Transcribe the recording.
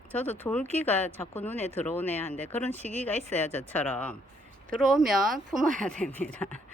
저도 돌기가 자꾸 눈에 들어오네요. 한데 그런 시기가 있어요. 저처럼 들어오면 품어야 됩니다.